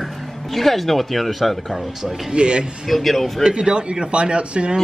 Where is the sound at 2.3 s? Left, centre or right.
Right.